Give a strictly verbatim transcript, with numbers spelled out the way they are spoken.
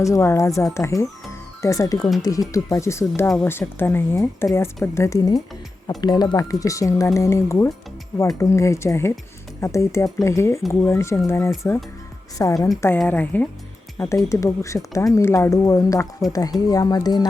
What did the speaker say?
वाळला जात आहे, त्यासाठी कोणतीही तुपाची सुद्धा आवश्यकता नाही आहे. तर याच पद्धतीने आपल्याला बाकीचे शेंगदाणे आणि गूळ वाटून घ्यायचे आहेत. आता इथे आपलं हे गूळ आणि शेंगदाण्याचं सारण तयार आहे. आता इथे बघू शकता मी लाडू वळून दाखवत आहे. यामध्ये ना.